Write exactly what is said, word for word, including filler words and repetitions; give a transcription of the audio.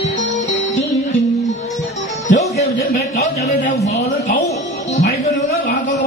Trước khi mà chuẩn bị cổ cho đi theo phò lên cũ, mày cứ đưa nó gọi con.